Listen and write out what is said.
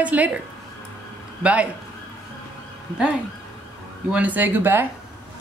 Later. Bye. Bye. You want to say goodbye?